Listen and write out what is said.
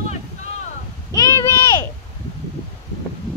Evie!